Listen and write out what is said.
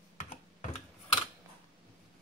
(no speech)